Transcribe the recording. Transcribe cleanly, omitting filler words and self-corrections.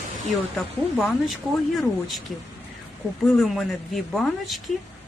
І отаку баночку огірочків. Купили у мене дві баночки.